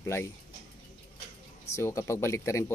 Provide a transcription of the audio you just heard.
Supply. So kapag balik rin po.